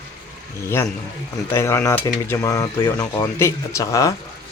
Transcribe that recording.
Ayan. Antayin na lang natin medyo matuyo ng konti. At saka,